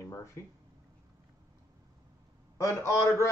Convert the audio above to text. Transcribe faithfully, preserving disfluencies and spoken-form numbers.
Murphy. An autograph.